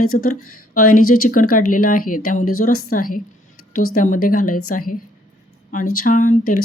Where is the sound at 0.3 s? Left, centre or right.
Left.